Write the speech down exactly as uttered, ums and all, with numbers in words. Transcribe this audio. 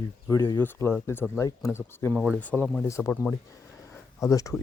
Video useful ಆದರೆ please ಒಂದು like ಮಾಡಿ, ಸಬ್ಸ್ಕ್ರೈಬ್ ಮಾಡಿ, ಫಾಲೋ ಮಾಡಿ, ಸಪೋರ್ಟ್ ಮಾಡಿ ಆದಷ್ಟು.